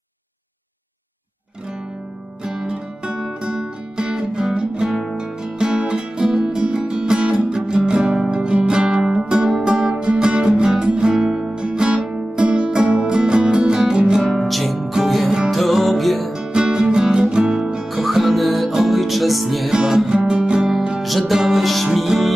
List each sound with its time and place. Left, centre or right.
2.4 s music: right
14.2 s music: centre
14.9 s music: centre
15.5 s music: centre
16.3 s music: centre
17.7 s music: centre
20.1 s music: right; by 22.3 s centre